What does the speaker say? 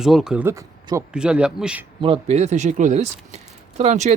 Zor kırdık. Çok güzel yapmış. Murat Bey'e de teşekkür ederiz. Trançaya.